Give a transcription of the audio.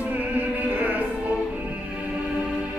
Simile.